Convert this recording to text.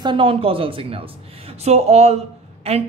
are non-causal signals. So all